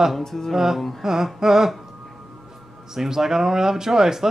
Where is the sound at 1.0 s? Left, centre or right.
Centre.